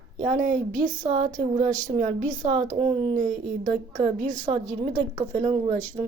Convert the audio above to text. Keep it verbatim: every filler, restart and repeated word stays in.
Yani bir saate uğraştım, yani bir saat on dakika, bir saat yirmi dakika falan uğraştım.